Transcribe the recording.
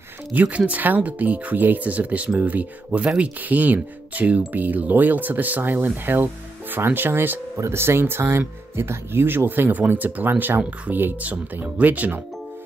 You can tell that the creators of this movie were very keen to be loyal to the Silent Hill franchise, but at the same time did that usual thing of wanting to branch out and create something original.